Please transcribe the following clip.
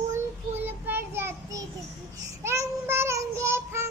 फूल फूल पर जाती तितली, रंग बिरंगे।